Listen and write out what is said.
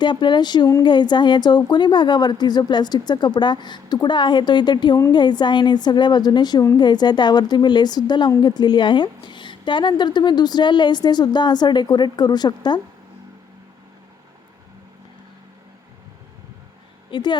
ते आपल्याला शिवून घ्यायचं आहे. या चौकोनी भागावरती जो प्लास्टिकचा कपडा तुकडा आहे तो इथे ठेवून घ्यायचा आहे आणि सगळ्या बाजूने शिवून घ्यायचा आहे. त्यावरती मी लेससुद्धा लावून घेतलेली आहे. त्यानंतर तुम्ही दुसऱ्या लेसने सुद्धा असं डेकोरेट करू शकता. इथे.